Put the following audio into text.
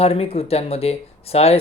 धार्मिक कृत्यांमध्ये सारे.